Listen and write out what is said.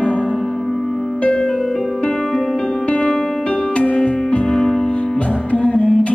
別れ。